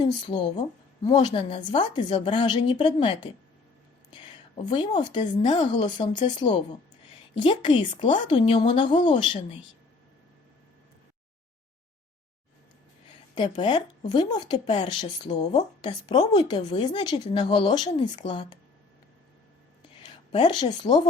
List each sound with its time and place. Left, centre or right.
0.0 s speech: centre
13.3 s speech: centre
20.1 s a woman's voice: centre